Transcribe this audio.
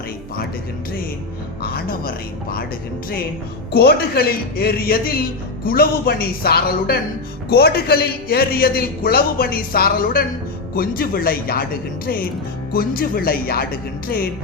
பாடுகின்றேன், ஆனவரை பாடுகின்றேன். கோடுகளில் ஏறியதில் குளவு பணி சாரலுடன், கோடுகளில் ஏறியதில் குளவு பணி சாரலுடன் கொஞ்சு விளையாடுகின்றேன், கொஞ்சு விளையாடுகின்றேன்.